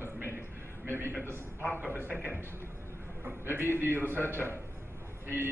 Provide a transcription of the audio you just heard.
Made, maybe at the spark of a second. Maybe the researcher, he